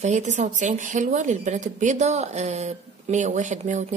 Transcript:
فهي 99 حلوة للبنات البيضة، 101 102.